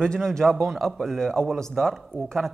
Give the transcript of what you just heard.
Original Jawbone Up أول إصدار، وكانت.